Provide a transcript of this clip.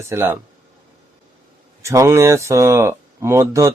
ছিলাম। ঝংয়েস মধ্য।